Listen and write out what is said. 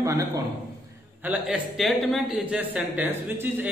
ମାନେ କ'ଣ ହେଲା? A statement is a sentence which is